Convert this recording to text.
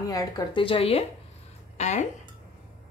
Add करते जाइए and.